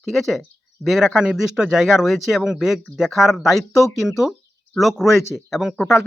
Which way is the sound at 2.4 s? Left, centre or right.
Centre.